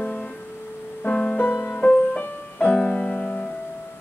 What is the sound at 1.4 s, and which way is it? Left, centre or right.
Music, left.